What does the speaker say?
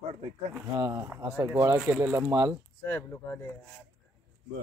हा असा गोळा केलेला माल. साहेब लोक आले.